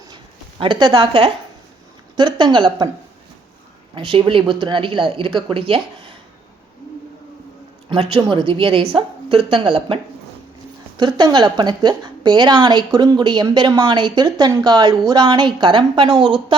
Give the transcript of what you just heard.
அடுத்ததாக திருத்தங்கலப்பன், ஸ்ரீவில்லிபுத்தூர் அருகில் இருக்கக்கூடிய மற்றும் ஒரு திவ்ய தேசம் திருத்தங்கலப்பன். திருத்தங்கலப்பனுக்கு பேரானை குறுங்குடி எம்பெருமானை திருத்தண்கால் ஊரானை கரம்பனூர் உத்த